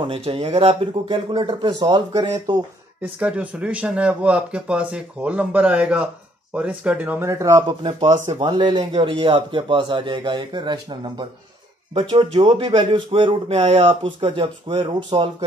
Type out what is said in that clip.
होने चाहिए। अगर आप इनको कैलकुलेटर पे सॉल्व करें तो इसका जो सोल्यूशन है वो आपके पास एक होल नंबर आएगा और इसका डिनोमिनेटर आप अपने पास से 1 ले लेंगे और ये आपके पास आ जाएगा एक रैशनल नंबर। बच्चों, जो भी value square root में आया आप उसका जब square root solve